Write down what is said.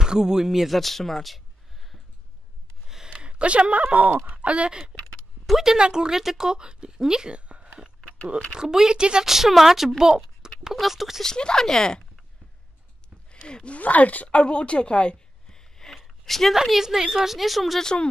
próbuj mnie zatrzymać. Gosia, mamo, ale pójdę na górę, tylko niech... Próbuję cię zatrzymać, bo po prostu chcę śniadanie. Walcz albo uciekaj. Śniadanie jest najważniejszą rzeczą.